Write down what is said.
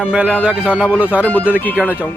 ایم ایل اے دا کساناں ولوں سارے مدعے تے کی کہنا چاہو گے؟